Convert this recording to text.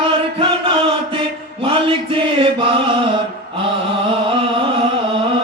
কারখানাতে মালিক যে বার।